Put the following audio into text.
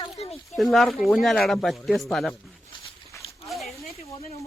പിള്ളേർക്ക് ഊഞ്ഞാലാടാൻ പറ്റിയ സ്ഥലം.